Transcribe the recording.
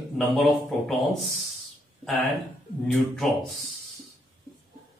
Number of protons and neutrons.